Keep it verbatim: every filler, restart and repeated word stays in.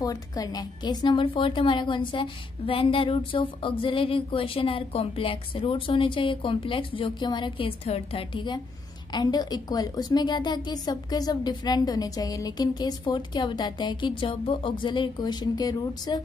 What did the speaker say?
Fourth करना है। Case number fourth हमारा कौन सा है? When the roots of auxiliary equation are complex. Roots होने चाहिए कॉम्प्लेक्स, जो कि हमारा केस थर्ड था, ठीक है, एंड इक्वल। उसमें क्या था कि सबके सब डिफरेंट होने चाहिए, लेकिन केस फोर्थ क्या बताता है कि जब ऑक्सिलरी इक्वेशन के रूट्स।